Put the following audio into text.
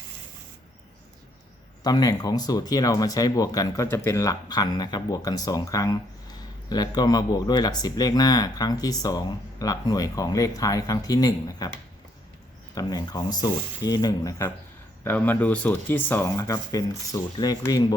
ตำแหน่งของสูตรที่เรามาใช้บวกกันก็จะเป็นหลักพันนะครับ บวกกัน 2 ครั้ง แล้วก็มาบวกด้วยหลัก 10 เลขหน้าครั้งที่ 2 หลักหน่วยของเลขท้ายครั้งที่ 1 นะครับ ตำแหน่งของสูตรที่ 1 นะครับ เรามาดูสูตรที่ 2 นะครับ เป็นสูตรเลขวิ่งบ